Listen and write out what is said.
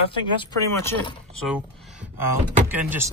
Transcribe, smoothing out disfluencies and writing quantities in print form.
I think that's pretty much it. So again, just